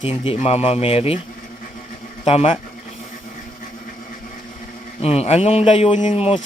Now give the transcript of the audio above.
Hindi Mama Mary? Tama? Anong layunin mo?